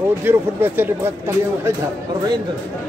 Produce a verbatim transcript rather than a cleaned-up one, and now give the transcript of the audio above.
وديروا في الباتة اللي بغات الطليه وحدها. أربعين درهم.